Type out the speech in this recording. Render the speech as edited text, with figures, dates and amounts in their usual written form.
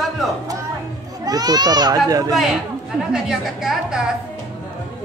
Belum? Diputar aja Berubah ya? Karena nggak diangkat ke atas.